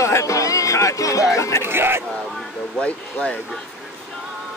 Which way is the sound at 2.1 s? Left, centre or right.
Centre.